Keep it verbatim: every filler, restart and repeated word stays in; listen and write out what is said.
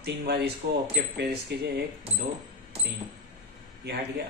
तीन बार इसको okay press कीजिए, एक दो तीन, ये हट गया।